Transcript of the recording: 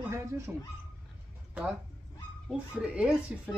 o head juntos, tá? Esse freio.